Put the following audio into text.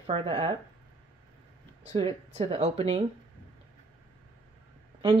Further up to the opening. And